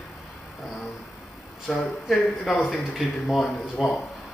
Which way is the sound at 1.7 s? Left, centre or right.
Centre.